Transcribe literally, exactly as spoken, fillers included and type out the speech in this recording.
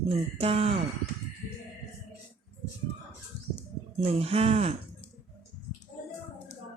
หนึ่งเก้า หนึ่งห้า